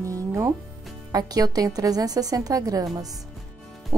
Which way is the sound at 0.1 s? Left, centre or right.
Right.